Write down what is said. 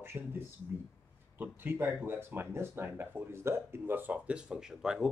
Option this B. तो 3/2x minus 9/4 is the inverse of this function. तो I hope.